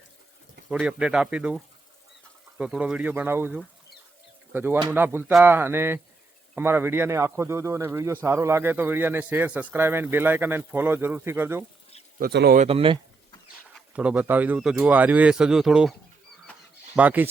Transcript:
થોડી અપડેટ આપી દઉં, તો થોડો વિડીયો બનાવું છું, તો જોવાનું ના ભૂલતા અને અમારા વિડીયોને આખો જોજો અને વિડીયો સારો લાગે તો વિડીયોને share, subscribe and bell icon and follow જરૂરથી કરજો. તો ચલો, હવે તમને થોડો બતાવી દઉં. તો જુઓ, આર્યું એ સજુ થોડું બાકી.